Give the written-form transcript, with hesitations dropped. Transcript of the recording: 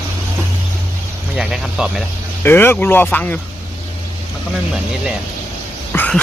ไม่อยากได้คำตอบไหมล่ะ เออ กูรอฟังอยู่ มันก็ไม่เหมือนนี่แหละ